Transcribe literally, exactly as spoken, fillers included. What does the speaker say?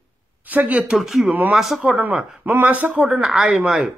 Isagiyo tolkiiba mamaasakoo dhan maa mamaasakoo dhan caayi maayo.